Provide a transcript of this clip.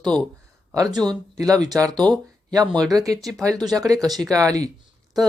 तो अर्जुन तिला विचारतो, या मर्डर केसची फाईल तुझ्याकडे कशी काय आली? तर